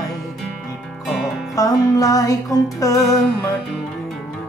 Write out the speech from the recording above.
หยิบข้อความไลน์ของเธอมาดู